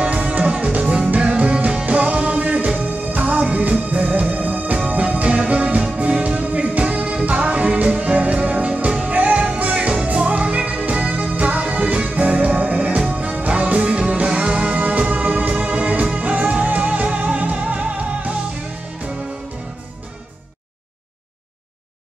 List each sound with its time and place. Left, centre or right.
0.0 s music: right